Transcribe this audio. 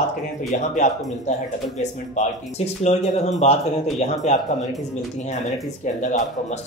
बात करें तो यहाँ पे आपको मिलता है double basement parking. 6 floor की अगर हम बात करें तो यहाँ पे आपको अमेनिटीज़ मिलती हैं। अमेनिटीज़ के अंदर आपको मस्जिद।